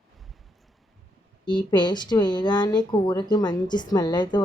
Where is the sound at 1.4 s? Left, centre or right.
Centre.